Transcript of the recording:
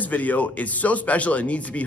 This video is so special it needs to be